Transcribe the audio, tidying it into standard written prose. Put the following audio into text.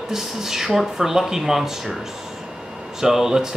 This is short for Lucky Monsters. So let's